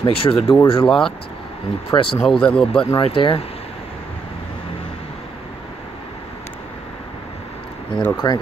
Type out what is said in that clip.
Make sure the doors are locked, and you press and hold that little button right there. And it'll crank